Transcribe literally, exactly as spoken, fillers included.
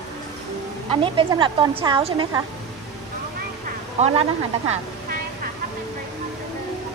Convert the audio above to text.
อันนี้เป็นสำหรับตอนเช้าใช่ไหมคะ ไม่ค่ะ อ๋อร้านอาหารต่างหาก ใช่ค่ะ ถ้าเป็น breakfast จะเจอ